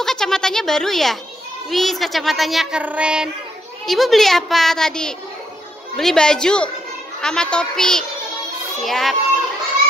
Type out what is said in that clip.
Kacamatanya baru ya? Wih, kacamatanya keren. Ibu beli apa tadi? Beli baju sama topi. Siap.